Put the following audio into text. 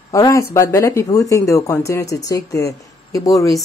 Alright, but better people who think they will continue to take the Igbo race.